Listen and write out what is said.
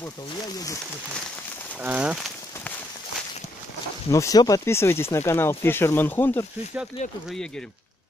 Я егерь. А. Ну все, подписывайтесь на канал Fisherman Hunter. 60 лет уже егерем.